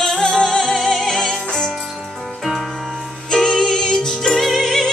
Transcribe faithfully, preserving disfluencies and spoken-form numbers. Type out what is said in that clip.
Each day.